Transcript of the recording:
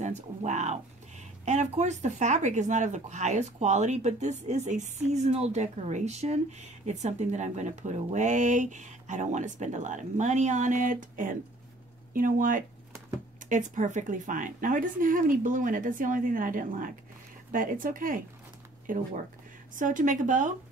Wow. And of course, the fabric is not of the highest quality, but this is a seasonal decoration. It's something that I'm going to put away. I don't want to spend a lot of money on it. And you know what? It's perfectly fine. Now, it doesn't have any blue in it. That's the only thing that I didn't like. But it's okay. It'll work. So to make a bow,